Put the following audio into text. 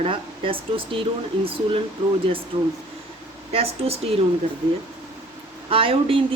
Testosterone, insulin, progesterone. Testosterone کردے آ۔ Iodine دی۔